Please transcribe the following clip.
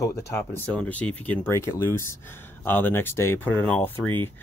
Coat the top of the cylinder, see if you can break it loose the next day. Put it in all three.